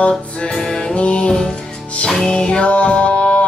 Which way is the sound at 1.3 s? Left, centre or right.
Centre.